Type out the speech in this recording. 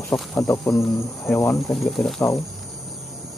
Sosok ataupun hewan, saya juga tidak tahu.